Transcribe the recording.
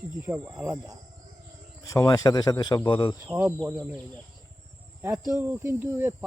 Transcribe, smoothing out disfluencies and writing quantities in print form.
সব আলাদা। সময়ের সাথে সাথে সব বদল। সব বদল হয়ে যাচ্ছে। এত কিন্তু।